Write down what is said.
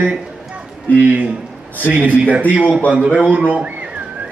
Y significativo cuando ve uno.